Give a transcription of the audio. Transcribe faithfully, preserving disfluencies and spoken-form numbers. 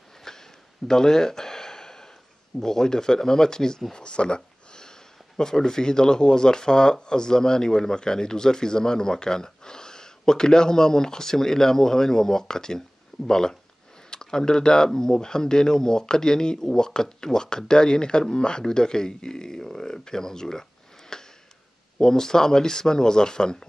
دەڵێ بۆ خۆی دەفەر ئەمە متنی مفصلة. مفعول فيه دەڵێ هو ظرفا الزمان والمكان، دو ظرف زمان ومكان، وكلاهما منقسم إلى مبهم ومؤقت. بەڵێ ئەم دەردا مبهم دێنێ و مؤقت، يعني وقت وقتدار، يعني هەر محدودەکەی پێ منزورە. ومستعمل اسما وظرفا.